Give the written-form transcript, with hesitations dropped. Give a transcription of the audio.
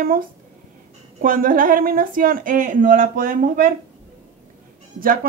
Cuando es la germinación no la podemos ver. Ya.